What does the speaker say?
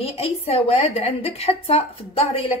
اي سواد عندك حتى في الظهر الا.